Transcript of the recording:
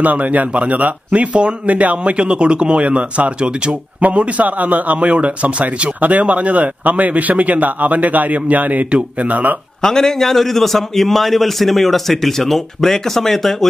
എന്നാണ് ഞാൻ പറഞ്ഞത്. നീ ഫോൺ നിന്റെ അമ്മയ്ക്കൊന്ന് കൊടുക്കുമോ എന്ന് സാർ ചോദിച്ചു. മമ്മൂട്ടി സാർ അന്ന് അമ്മയോട് സംസാരിച്ചു. അദ്ദേഹം പറഞ്ഞത്, അമ്മയെ വിഷമിക്കണ്ട, അവന്റെ കാര്യം ഞാൻ ഏറ്റു എന്നാണ്. അങ്ങനെ ഞാൻ ഒരു ദിവസം ഇമ്മാനുവൽ സിനിമയുടെ സെറ്റിൽ ചെന്നു. ബ്രേക്ക് സമയത്ത്.